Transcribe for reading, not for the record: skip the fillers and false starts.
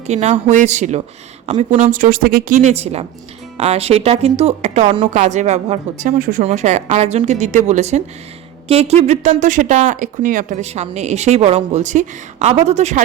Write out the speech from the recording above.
কেনা হয়েছিল, আমি পুনম স্টোর্স থেকে কিনেছিলাম। আর সেটা কিন্তু একটা অন্য কাজে ব্যবহার হচ্ছে। আমার শ্বশুরমশাই আরেকজনকে দিতে বলেছেন। কে কী বৃত্তান্ত সেটা এক্ষুনি আপনাদের সামনে এসেই বরং বলছি। আপাতত।